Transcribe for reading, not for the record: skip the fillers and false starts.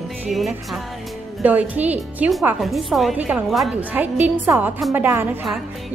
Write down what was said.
คิ้วนะคะ โดยที่คิ้วขวาของพี่โซที่กำลังวาดอยู่ใช้ดินสอธรรมดานะคะ